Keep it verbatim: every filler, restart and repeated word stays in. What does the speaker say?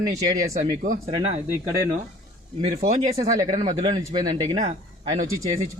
నేను షేర్ చేస్తాను మీకు, సరేనా? ఇది ఇక్కడేను. మీరు ఫోన్ చేసే సార్ ఎక్కడైనా మధ్యలో నిలిచిపోయిందంటే గిన ఆయన వచ్చి చేసి.